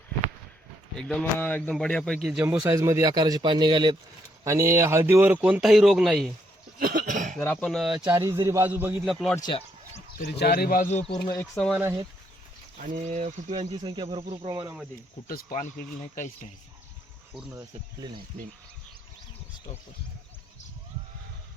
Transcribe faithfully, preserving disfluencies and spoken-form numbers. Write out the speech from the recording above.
एकदम एकदम बढियापैकी जम्बो साईजमध्ये आकाराचे पान निघालेत आणि हळदीवर कोणताही रोग नाही. जर आपण अ, चारही जरी बाजू बघितल्या प्लॉटच्या तरी चारही बाजू पूर्ण एक समान आहेत आणि फुटव्यांची संख्या भरपूर प्रमाणामध्ये आहे. कुठंच पान किडलं नाही, काहीच नाही. पूर्ण असं प्लेन आहे, प्लेन. स्टॉप.